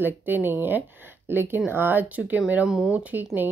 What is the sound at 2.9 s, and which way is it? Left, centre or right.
Speech, right.